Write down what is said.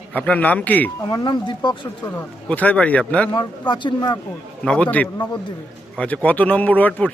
আপনার নাম কি? আমার নাম দীপক সূত্রধর। কোথায় বাড়ি আপনার? আমার প্রাচীন মায়াপুর, নবদ্বীপ। নবদ্বীপে। আচ্ছা, কত নম্বর ওয়ার্ড?